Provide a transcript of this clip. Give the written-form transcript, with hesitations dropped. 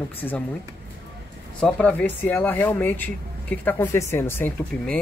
Não precisa muito. Só pra ver se ela realmente, o que que tá acontecendo, se é entupimento.